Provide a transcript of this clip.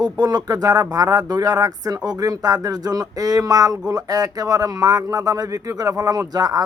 উপলক্ষে যারা ভাড়া দইরা রাখছেন অগ্রিম, তাদের জন্য এই মালগুলো একেবারে মাগনা দামে বিক্রি করে ফেলামো, যা।